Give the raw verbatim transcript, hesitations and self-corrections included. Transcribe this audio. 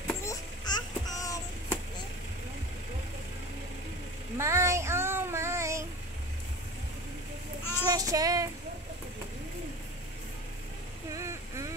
My, oh my treasure. Mm-mm.